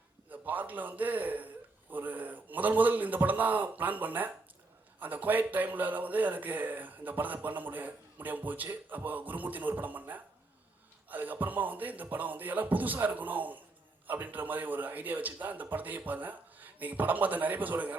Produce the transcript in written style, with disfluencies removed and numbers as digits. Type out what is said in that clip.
இந்த பார்க்கில் வந்து ஒரு முதல் முதல் இந்த படம் தான் பிளான் பண்ணேன். அந்த குவைட் டைமில் வந்து எனக்கு இந்த படத்தை பண்ண முடியாமல் போச்சு. அப்போ குருமூர்த்தின்னு ஒரு படம் பண்ணேன். அதுக்கப்புறமா வந்து இந்த படம் வந்து எல்லாம் புதுசாக இருக்கணும் அப்படின்ற மாதிரி ஒரு ஐடியா வச்சு தான் இந்த படத்தையே பார்த்தேன். நீங்கள் படம் பார்த்த நிறைய பேர் சொல்லுங்க.